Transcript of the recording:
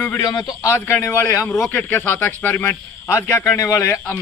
Video में। तो आज करने वाले हम रॉकेट के साथ एक्सपेरिमेंट। आज क्या करने वाले हैं हम?